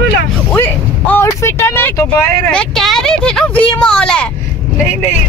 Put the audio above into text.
ओए आउटफिट है, मैं तो बाहर है। मैं कह रही थी ना we mall है। नहीं।